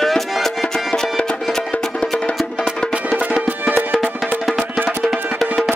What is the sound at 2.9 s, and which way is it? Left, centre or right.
Music, right.